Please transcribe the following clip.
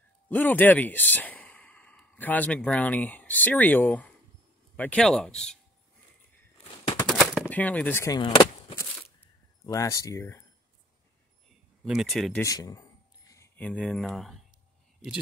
Little Debbie's Cosmic Brownie Cereal by Kellogg's. Now, apparently this came out last year, limited edition, and then it just